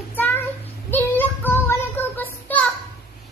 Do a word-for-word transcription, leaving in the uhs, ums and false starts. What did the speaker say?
Din ako, wala ko gusto.